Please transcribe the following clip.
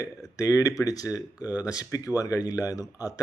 തേടിപ്പിടിച്ച് നശിപ്പിക്കുവാൻ കഴിഞ്ഞില്ല എന്നും.